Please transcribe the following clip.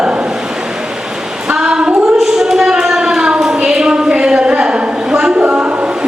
ಆ ಮೂರು ಶೃಂಗಗಳನ್ನ ನಾವು ಏನು ಅಂತ ಹೇಳಿದ್ರೆ, ಒಂದು.